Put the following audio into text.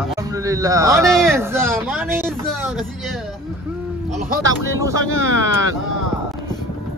Alhamdulillah. Manis, manis kasih dia. Alhamdulillah. Tak boleh lu sangat.